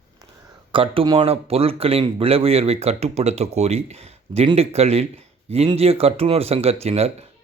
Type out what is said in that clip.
கட்டுமான பொருட்களின் விலை உயர்வை கட்டுப்படுத்த கோரி திண்டுக்கல்லில் இந்திய கட்டுனர் சங்கத்தினர்.